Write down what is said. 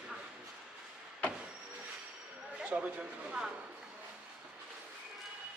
ശോഭ.